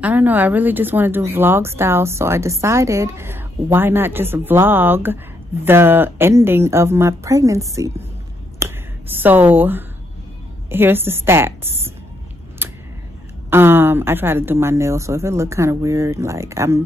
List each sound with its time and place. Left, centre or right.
0.0 s speech: centre
8.5 s finger snapping: centre
10.7 s speech: centre
12.6 s a sound: centre
13.5 s speech: centre